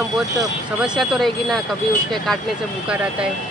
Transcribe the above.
बहुत समस्या तो रहेगी ना, कभी उसके काटने से बुखार आता है।